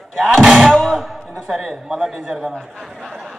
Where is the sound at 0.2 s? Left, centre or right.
Centre.